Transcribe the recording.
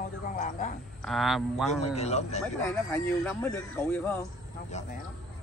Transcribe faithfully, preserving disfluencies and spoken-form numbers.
Tụi con làm đó. À quăng mấy cái này nó phải nhiều năm mới được cái cụ vậy phải không? Không, lẹ lắm.